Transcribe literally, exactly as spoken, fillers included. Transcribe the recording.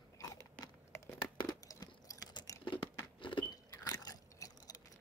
(no speech)